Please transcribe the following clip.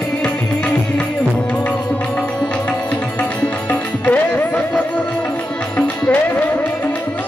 એ Satguru એ.